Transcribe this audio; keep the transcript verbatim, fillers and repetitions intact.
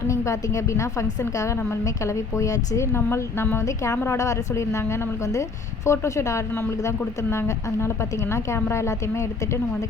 Morning பார்த்தீங்க அப்படின்னா ஃபங்க்ஷனுக்காக நம்மளுமே கிளம்பி போயாச்சு. நம்ம நம்ம வந்து கேமராவோட வர சொல்லியிருந்தாங்க. நம்மளுக்கு வந்து ஃபோட்டோஷூட் ஆர்டர் நம்மளுக்கு தான் கொடுத்துருந்தாங்க. அதனால் பார்த்தீங்கன்னா கேமரா எல்லாத்தையுமே எடுத்துகிட்டு நம்ம வந்து.